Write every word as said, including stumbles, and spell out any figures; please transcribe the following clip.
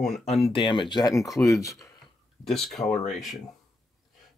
Undamaged. That includes discoloration.